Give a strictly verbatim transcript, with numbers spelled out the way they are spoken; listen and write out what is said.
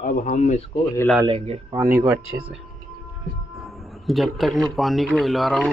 अब हम इसको हिला लेंगे पानी को अच्छे से। जब तक मैं पानी को हिला रहा हूँ।